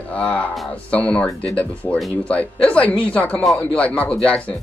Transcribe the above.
Someone already did that before. And he was like, it's like me trying to come out and be like Michael Jackson.